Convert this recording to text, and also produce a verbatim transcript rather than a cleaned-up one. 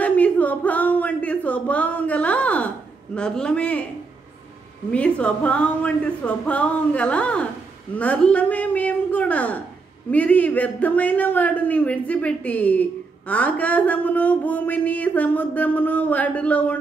మీ స్వభావం వంటి స్వభావం గల నరులమే, మీ స్వభావం వంటి స్వభావం గల నరులమే మేము కూడా. మీరు ఈ వ్యర్థమైన వాటిని విడిచిపెట్టి ఆకాశమును భూమిని సముద్రమును వాటిలో.